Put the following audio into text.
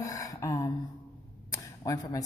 Went for my